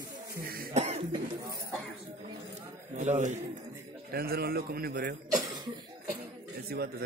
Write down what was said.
Tension वालों कम नहीं भरे, ऐसी बात है।